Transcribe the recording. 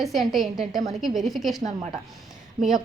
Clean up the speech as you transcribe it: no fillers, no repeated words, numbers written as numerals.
అంటే ఏంటంటే మనకి వెరిఫికేషన్ అనమాట. మీ యొక్క